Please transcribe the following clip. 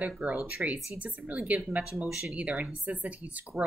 girl, Trace. He doesn't really give much emotion either, and he says that he's gross.